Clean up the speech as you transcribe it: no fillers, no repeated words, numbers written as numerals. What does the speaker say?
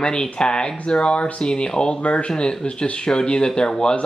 Many tags there are. See, in the old version, it was just showed you that there was